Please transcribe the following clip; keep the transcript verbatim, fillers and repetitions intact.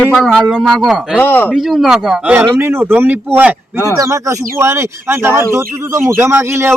પણ હાલો માગો, હા. બીજું માગો. પેરમની નોઢોમની પોહાય, બીજું તમારે કશું પોહાય નહીં. અને તમારે જોતું હતું તો મોઢા માગી લેવું.